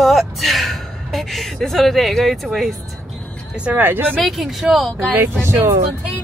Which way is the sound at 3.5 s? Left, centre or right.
Right.